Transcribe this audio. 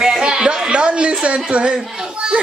Don't listen to him.